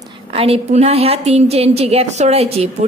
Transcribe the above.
आणि पुन्हा ह्या 3 चेनची गॅप सोडायची.